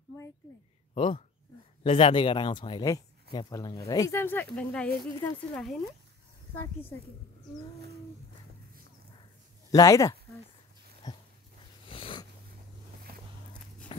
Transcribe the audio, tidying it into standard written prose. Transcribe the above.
म एक्लै हो। ल जाँदै गरेर आउँछौँ अहिले है, त्यहाँ पल्लाङ गरेर है। इक्जाम भने भाइहरूको इक्जाम सुरु भएन? सकिसक्यो। ल है त।